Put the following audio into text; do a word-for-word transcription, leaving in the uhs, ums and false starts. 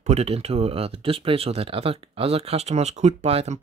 put it into uh, the display so that other, other customers could buy them.